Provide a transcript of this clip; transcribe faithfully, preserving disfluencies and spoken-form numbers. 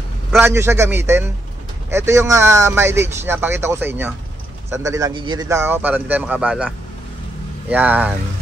Brand new siya gamitin. Ito yung uh, mileage niya, pakita ko sa inyo. Sandali lang, gigilid lang ako para hindi tayo makabala. Yan.